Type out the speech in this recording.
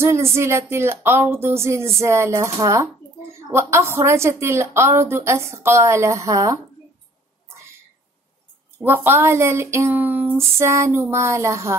Zulzilatil ardu zilzalaha wa akhrajatil ardu athqalaha wa qala al-insanu ma laha.